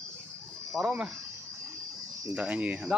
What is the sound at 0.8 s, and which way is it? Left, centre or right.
Speech, right.